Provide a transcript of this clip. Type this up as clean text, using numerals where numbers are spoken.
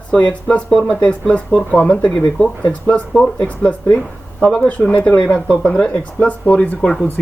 So x plus 4 ಮತ್ತು X plus 4 common ತೆಗಿಬೇಕು. X plus 4, x plus 3. ಆವಾಗ ಶೂನ್ಯತೆಗಳು ಏನಾಗ್ತಾವಪ್ಪ ಅಂದ್ರೆ x plus 4 is equal to.